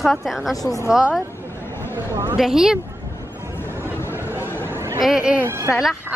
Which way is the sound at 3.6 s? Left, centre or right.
Right.